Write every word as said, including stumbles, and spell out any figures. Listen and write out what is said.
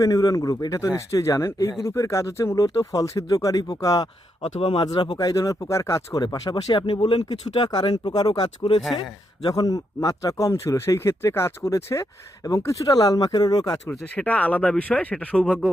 Neuron group, এটা তো হ্যাঁ। নিশ্চয়ই জানেন। এই হ্যাঁ। গ্রুপের কাজ হচ্ছে মূলত ফল ছিদ্রকারী পোকা অথবা মাজরা পোকা, এই ধরনের পোকার কাজ করে। পাশাপাশি আপনি বললেন কিছুটা কারেন্ট পোকারও কাজ করেছে, হ্যাঁ, হ্যাঁ। যখন মাত্রা কম ছিল সেই ক্ষেত্রে কাজ করেছে, এবং কিছুটা লাল মাখেরও কাজ করেছে, সেটা আলাদা বিষয়, সেটা সৌভাগ্য।